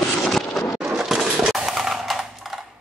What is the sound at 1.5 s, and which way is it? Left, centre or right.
Percussion, centre.